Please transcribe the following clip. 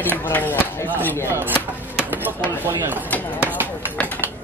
அடிக்க போறானுங்க. ரொம்ப கோழியாக.